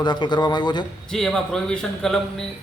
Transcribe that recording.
દાખલ કરવામાં આવ્યો છે? જી, એમાં પ્રોહિબિશન કલમની.